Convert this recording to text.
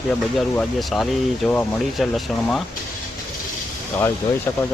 રૂપિયા બજારો આજે સારી જોવા મળી છે લસણમાં. તો હાલ જોઈ શકો છો.